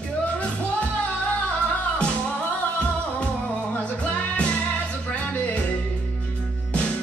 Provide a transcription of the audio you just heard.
You're as warm as a glass of brandy.